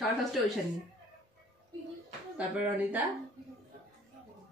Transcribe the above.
সবার ফার্স্টে ঐশানী, তারপর রনিতা।